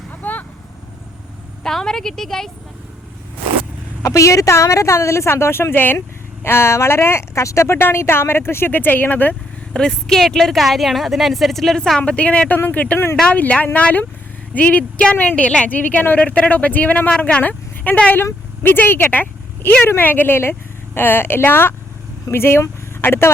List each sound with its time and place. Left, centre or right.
0.2 s vehicle: left
1.6 s a woman's voice: centre
4.0 s speech: left
9.7 s a woman's voice: centre; by 23.3 s left